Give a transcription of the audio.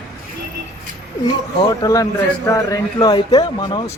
ఈ hotel and రెస్టారెంట్లో అయితే మనం.